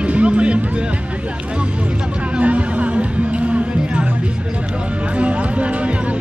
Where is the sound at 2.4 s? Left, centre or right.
Right.